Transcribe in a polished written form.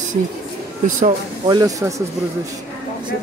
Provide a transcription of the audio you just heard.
Sim. Pessoal, olha só essas blusas.